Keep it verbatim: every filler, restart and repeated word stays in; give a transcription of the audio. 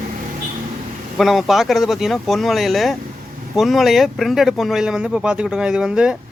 இப்போ நம்ம பார்க்குறது பார்த்தீங்கன்னா பொன் வளையல். பொன் வளைய பிரிண்டட் பொன் வளையல் வந்து இப்போ பார்த்துக்கிட்டு இருக்கோம். இது வந்து.